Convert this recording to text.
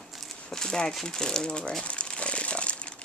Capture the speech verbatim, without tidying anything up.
Put the bag completely over it. There you go.